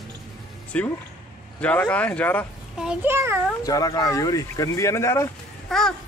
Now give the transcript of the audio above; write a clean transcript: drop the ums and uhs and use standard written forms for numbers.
Shibu Zara कहाँ है? Zara Zara कहाँ है? योरी गंदी है ना जारा? हाँ।